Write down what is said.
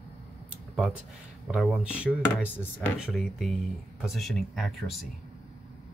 But what I want to show you guys is actually the positioning accuracy.